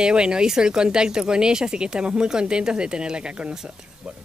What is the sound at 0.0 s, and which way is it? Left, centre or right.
Speech, centre.